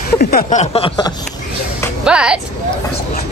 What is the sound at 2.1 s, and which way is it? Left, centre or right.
Speech, centre.